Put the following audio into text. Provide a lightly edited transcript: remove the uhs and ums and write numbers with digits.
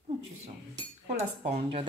Non ci sono. Con la spongia.